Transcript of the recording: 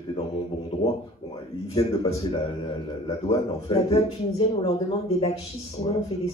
J'étais dans mon bon droit. Bon, ils viennent de passer la douane, en fait. La douane tunisienne, on leur demande des bakchis, sinon on fait des